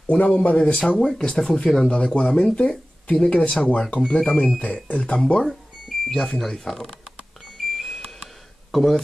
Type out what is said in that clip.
Una bomba de desagüe que esté funcionando adecuadamente tiene que desaguar completamente el tambor ya finalizado. Como